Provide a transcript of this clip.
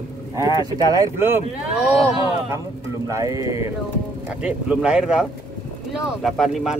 Nah, sudah lahir belum? Belum. Oh, kamu belum lahir. Belum. Adik belum lahir toh? Belum. 85.